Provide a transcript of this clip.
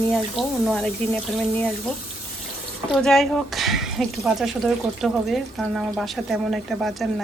নিয়ে আসবো, অন্য আরেকদিন অ্যাপয়েন্টমেন্ট নিয়ে আসবো। তো যাই হোক, একটু বাজার সদর করতে হবে, কারণ আমার বাসা তেমন একটা বাজার নাই।